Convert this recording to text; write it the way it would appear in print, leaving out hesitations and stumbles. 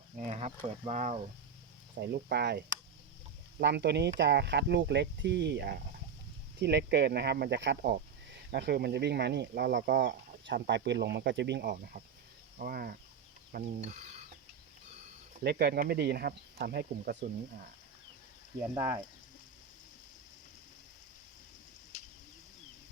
นี่ครับ เปิดวาล์ว ใส่ลูกปลาย ลำตัวนี้จะคัดลูกเล็กที่เล็กเกินนะครับ มันจะคัดออกก็คือมันจะวิ่งมานี่แล้วเราก็ชันปลายปืนลงมันก็จะวิ่งออกนะครับ เพราะว่า มัน เล็กเกินก็ไม่ดีนะครับทำให้กลุ่มกระสุน เพี้ยนได้